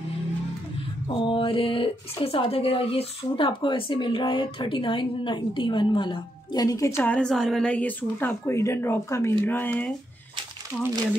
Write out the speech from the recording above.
और इसके साथ अगर ये सूट आपको वैसे मिल रहा है 3991 वाला, यानी कि 4000 वाला ये सूट आपको ईडन ड्रॉप का मिल रहा है। कहाँ गया?